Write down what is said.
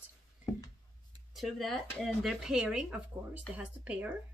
Two of that, and they're pairing, of course. They has to pair.